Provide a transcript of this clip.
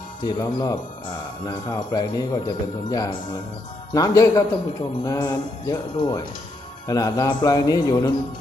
ที่ล้อมรอบ นาข้าวแปลงนี้ก็จะเป็นสวนยางนะครับ น้ำเยอะครับท่านผู้ชมน้ำเยอะด้วย ขนาดนาแปลงนี้อยู่นั้น